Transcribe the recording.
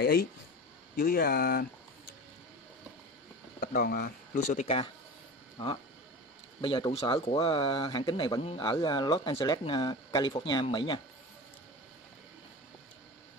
Ý dưới tập đoàn Luxottica. Đó. Bây giờ trụ sở của hãng kính này vẫn ở Los Angeles, California, Mỹ nha.